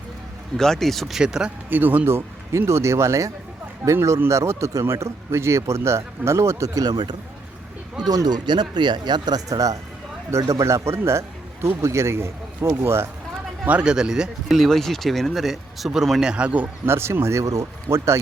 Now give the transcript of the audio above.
ಘಾಟಿ ಸುಕ್ಷೇತ್ರ. ಇದು ಒಂದು ಹಿಂದೂ ದೇವಾಲಯ. ಬೆಂಗಳೂರಿನಿಂದ 60 ಕಿಲೋಮೀಟ್ರ್, ವಿಜಯಪುರದಿಂದ 40 ಕಿಲೋಮೀಟ್ರ್. ಇದು ಒಂದು ಜನಪ್ರಿಯ ಯಾತ್ರಾ ಸ್ಥಳ. ದೊಡ್ಡಬಳ್ಳಾಪುರದಿಂದ ತೂಬಗೆರೆಗೆ ಹೋಗುವ ಮಾರ್ಗದಲ್ಲಿದೆ. ಇಲ್ಲಿ ವೈಶಿಷ್ಟ್ಯವೇನೆಂದರೆ ಸುಬ್ರಹ್ಮಣ್ಯ ಹಾಗೂ ನರಸಿಂಹದೇವರು ಒಟ್ಟಾಗಿ.